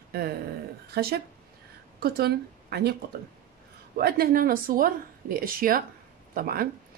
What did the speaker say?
خشب، cotton يعني قطن. وعندنا هنا صور لأشياء طبعا.